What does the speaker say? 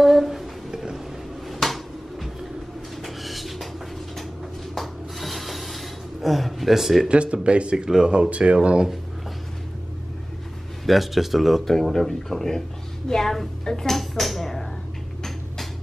Yeah. That's it. Just a basic little hotel room. That's just a little thing whenever you come in. Yeah, it's at Solera.